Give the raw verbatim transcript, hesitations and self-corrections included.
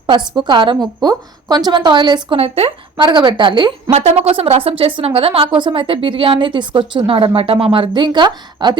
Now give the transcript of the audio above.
పసుపు, కారం, ఉప్పు, కొంచెం అంత ఆయిల్ వేసుకొని అయితే మరగబెట్టాలి. మా అత్తమ్మ కోసం రసం చేస్తున్నాం కదా, మా కోసం అయితే బిర్యానీ తీసుకొచ్చున్నాడు అనమాట మా మరిది. ఇంకా.